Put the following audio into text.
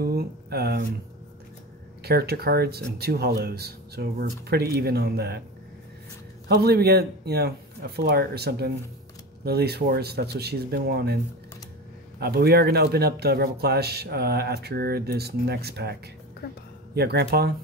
Character cards and 2 hollows. So we're pretty even on that. Hopefully we get, you know, a full art or something. Lily Swartz, that's what she's been wanting. But we are going to open up the Rebel Clash after this next pack. Grandpa. Yeah, Grandpa.